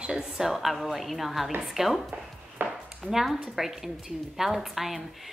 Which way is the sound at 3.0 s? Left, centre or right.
Centre.